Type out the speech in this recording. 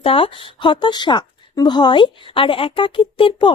হতাশা, ভয় আর একাকিত্বের পর।